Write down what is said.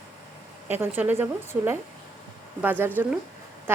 এখন চলে যাব চুলায় ভাজার জন্য।